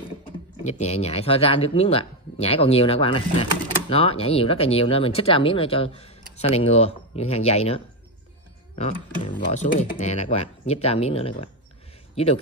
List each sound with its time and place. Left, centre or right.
0.7 s speech: left